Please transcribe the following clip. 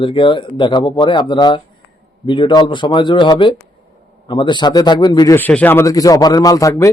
আপনাদেরকে দেখাবো পরে। আপনারা ভিডিওটা অল্প সময় জুড়ে হবে, আমাদের সাথে থাকবেন। ভিডিওর শেষে আমাদের কিছু অফারের মাল থাকবে।